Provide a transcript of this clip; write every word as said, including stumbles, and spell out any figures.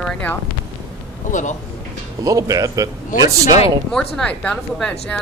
Right now. A little. A little bit, but More it's tonight. snow. More tonight. Bountiful Bench. And